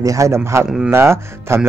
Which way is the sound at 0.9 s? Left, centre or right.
Right.